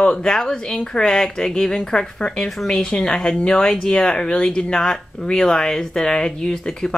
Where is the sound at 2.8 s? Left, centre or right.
Left.